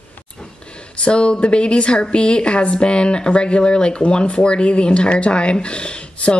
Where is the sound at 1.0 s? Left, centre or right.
Left.